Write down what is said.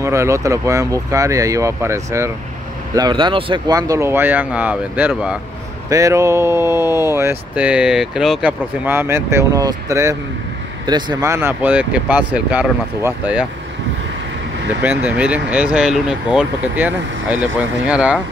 Número de lote lo pueden buscar y ahí va a aparecer. La verdad no sé cuándo lo vayan a vender, va. Pero creo que aproximadamente unos tres semanas puede que pase el carro en la subasta ya. Depende, miren, ese es el único golpe que tiene. Ahí les puedo enseñar a.